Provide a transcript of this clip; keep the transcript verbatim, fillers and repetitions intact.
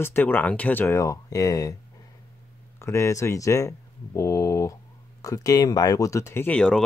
스택으로 안 켜져요. 예. 그래서 이제 뭐 그 게임 말고도 되게 여러.